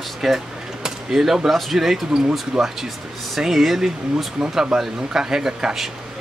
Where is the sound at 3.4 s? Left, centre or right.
Centre.